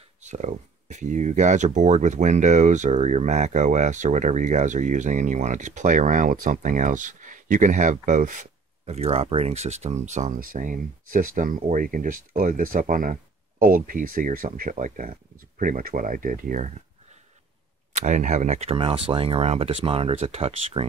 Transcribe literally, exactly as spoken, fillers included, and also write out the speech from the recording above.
So if you guys are bored with Windows or your Mac O S or whatever you guys are using and you wanna just play around with something else, you can have both of your operating systems on the same system, or you can just load this up on a old P C or some shit like that. It's pretty much what I did here. I didn't have an extra mouse laying around, but this monitor's a touch screen.